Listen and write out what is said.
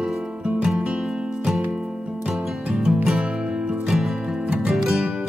(no speech)